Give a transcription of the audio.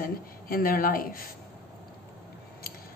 In their life.